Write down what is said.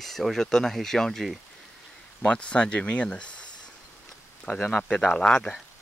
Hoje eu tô na região de Monte Santo de Minas, fazendo uma pedalada.